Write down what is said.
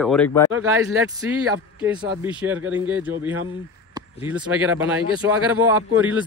और एक बार तो guys let's see, आपके साथ भी शेयर करेंगे जो भी हम रील्स वगैरह बनाएंगे। सो अगर वो आपको रील्स।